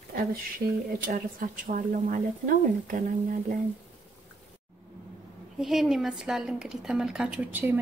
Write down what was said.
ጠብሼ እጨርሳቸዋለሁ ማለት ነው። እንገናኛለን። ይሄን ይመስላል እንግዲህ ተመልካቾቼ።